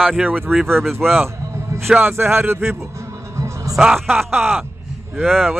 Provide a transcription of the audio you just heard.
Out here with Reverb as well. Sean, say hi to the people. Yeah.